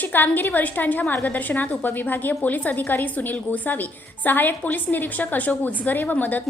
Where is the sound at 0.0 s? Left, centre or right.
Left.